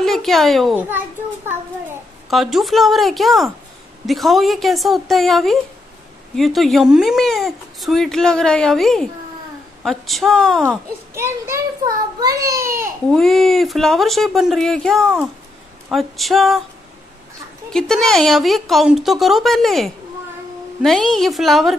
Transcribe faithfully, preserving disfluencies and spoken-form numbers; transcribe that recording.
लेके आए हो? काजू फ्लावर है। काजू फ्लावर है क्या? दिखाओ ये कैसा होता है यावी। ये तो यम्मी में है, स्वीट लग रहा है यावी। अच्छा, इसके अंदर फ्लावर है। ओए, फ्लावर शेप बन रही है क्या? अच्छा, कितने हैं यावी? काउंट तो करो पहले। नहीं, ये फ्लावर।